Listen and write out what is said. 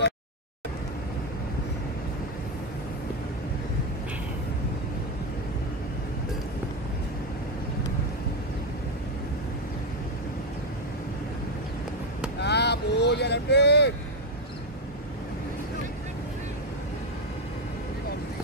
Ah, boleh left.